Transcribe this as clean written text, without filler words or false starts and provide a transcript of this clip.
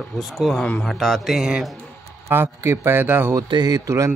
उसको हम हटाते हैं। आपके पैदा होते ही तुरंत।